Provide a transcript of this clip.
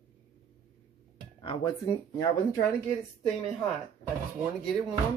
I wasn't trying to get it steaming hot. I just want to get it warmed.